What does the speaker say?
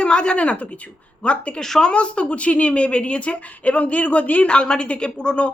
মা জানে না তো কিছু। ঘর থেকে সমস্ত গুছিয়ে নিয়ে মেয়ে বেরিয়েছে এবং দীর্ঘদিন আলমারি থেকে পুরনো।